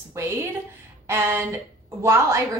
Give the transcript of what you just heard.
Wade. And while I